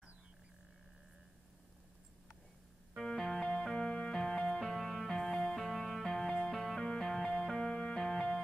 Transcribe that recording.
(no speech)